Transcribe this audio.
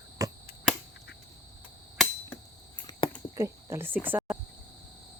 Okay, talsik sa.